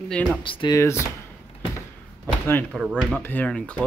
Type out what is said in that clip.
And then upstairs, I'm planning to put a room up here and enclose.